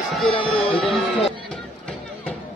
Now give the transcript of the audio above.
यस्तो राम्रो।